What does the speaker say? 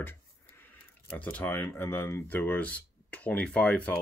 At the time, and then there was 25,000.